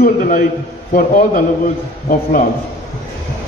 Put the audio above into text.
Delight for all the lovers of flowers.